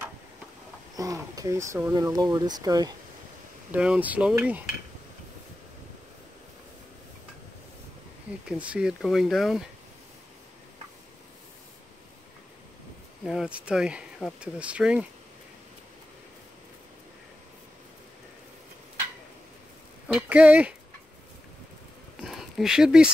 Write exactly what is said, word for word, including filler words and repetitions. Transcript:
Okay, so we're gonna lower this guy down slowly. You can see it going down. Now it's tied up to the string. Okay, you should be